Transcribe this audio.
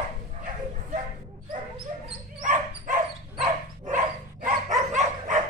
(no speech)